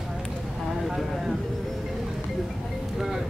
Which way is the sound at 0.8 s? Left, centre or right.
Centre.